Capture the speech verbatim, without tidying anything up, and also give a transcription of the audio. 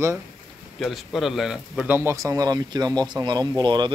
Kelishib beradilar yana. Birdan boqsanglar ham, ikkidan boqsanglar ham bo'laveradi.